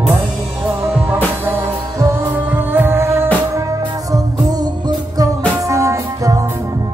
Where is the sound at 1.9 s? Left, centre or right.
Right.